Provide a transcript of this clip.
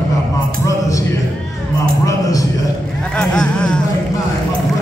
About my brother's here. My brother's here. And he's in his right mind. My